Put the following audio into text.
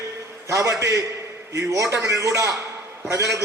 కాబట్టి ఈ ఓటమిని కూడా ప్రజలకు.